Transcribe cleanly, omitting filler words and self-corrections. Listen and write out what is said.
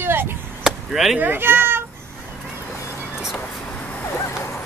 Do it. You ready? Here we go.